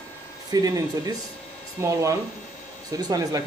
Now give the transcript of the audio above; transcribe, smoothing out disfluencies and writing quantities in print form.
feeding into this small one. So this one is like